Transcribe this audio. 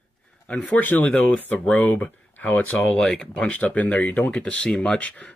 Unfortunately, though, with the robe, how it's all like bunched up in there, you don't get to see much.